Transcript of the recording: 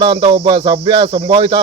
ಅಂತ ಒಬ್ಬ ಸಭ್ಯ ಸಂಭಾವಿತ.